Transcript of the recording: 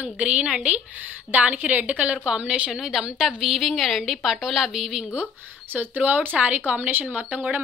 Green అండి, దానికి red colour combination. ఇదంతా వీవింగ్ అండి, patola weaving. So throughout sari combination మొత్తం కూడా.